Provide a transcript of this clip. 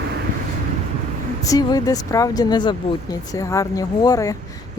Ці види справді незабутні, ці гарні гори.